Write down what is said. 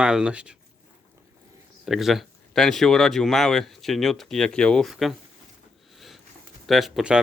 Normalność. Także ten się urodził mały, cieniutki jak jałówka. Też po